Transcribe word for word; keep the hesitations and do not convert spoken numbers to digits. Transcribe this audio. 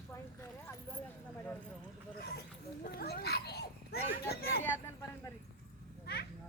Point ಬೇರೆ, ಅಲ್ಲೊಂದು ಮಾಡ್ಯಾರ. ಆದ್ಮೇಲೆ ಬರೋಣ ಬರ್ರಿ.